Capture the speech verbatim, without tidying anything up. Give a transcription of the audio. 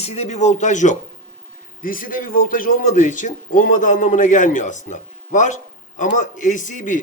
C'de bir voltaj yok. D C'de bir voltaj olmadığı için olmadığı anlamına gelmiyor aslında. Var ama A C bir.